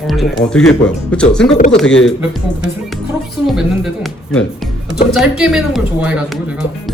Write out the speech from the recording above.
되게 예뻐요. 그쵸? 생각보다 되게. 맵고 그래서 crop으로 맸는데도 네. 좀 짧게 매는 걸 좋아해가지고 제가.